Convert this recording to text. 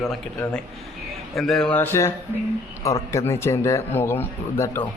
ഉണക്കിട്ടാണ്. എന്താ പക്ഷേ ഉറക്കം നീച്ചതിന്റെ മുഖം ഇതാട്ടോ.